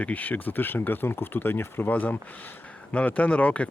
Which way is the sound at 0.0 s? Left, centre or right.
Left.